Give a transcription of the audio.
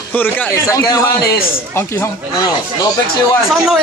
Who the card? Okay, second one is Ong Ki Hong. No, Pek Siu one.